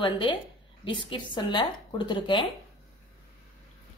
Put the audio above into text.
வந்து டிஸ்கிரிப்ஷனில் கொடுத்துருக்கேன்.